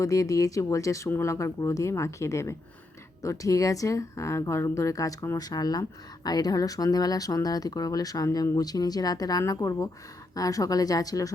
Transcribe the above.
দিয়ে দিয়েছি, বলছে শুকনো লঙ্কার গুঁড়ো দিয়ে মাখিয়ে দেবে। তো ঠিক আছে, আর ঘর ধরে কাজকর্ম সারলাম। আর এটা হলো সন্ধেবেলা, সন্ধ্যা আরতি করবো বলে সরঞ্জাম গুছিয়ে নিয়েছি, রাতে রান্না করব। আর সকালে যা ছিল।